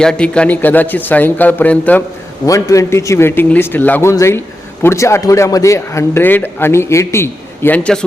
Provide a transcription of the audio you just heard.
या ठिकाणी कदाचित सायंकाळपर्यंत 120ची वेटिंग लिस्ट लागून जाईल. पुढच्या आठवड्यामध्ये 100 आणि 80 यांच्या.